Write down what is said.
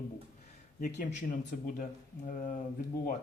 Яким чином це буде відбуватися?